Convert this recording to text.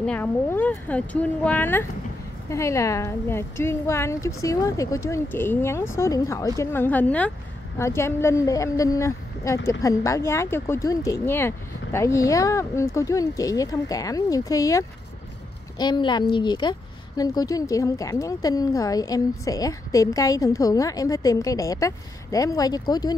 Nào muốn chuyên quan á hay là chuyên quan chút xíu á, thì cô chú anh chị nhắn số điện thoại trên màn hình á cho em Linh để em Linh chụp hình báo giá cho cô chú anh chị nha. Tại vì á cô chú anh chị thông cảm, nhiều khi á em làm nhiều việc á nên cô chú anh chị thông cảm nhắn tin rồi em sẽ tìm cây. Thường thường á em phải tìm cây đẹp á để em quay cho cô chú anh.